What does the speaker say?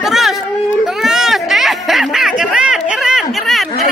Terus, terus. Keren, keren, keren.